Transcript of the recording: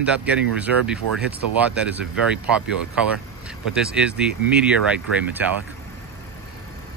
Up getting reserved before it hits the lot. That is a very popular color, but this is the Meteorite Gray Metallic.